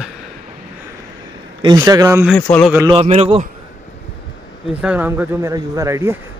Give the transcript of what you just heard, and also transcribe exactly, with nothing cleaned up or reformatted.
Instagram में follow कर लो आप मेरे को, इंस्टाग्राम का जो मेरा यूज़र आईडी है।